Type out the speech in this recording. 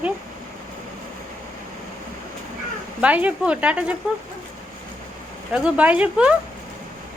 Bye చెప్పు, టాటా చెప్పు Raghu, bye చెప్పు.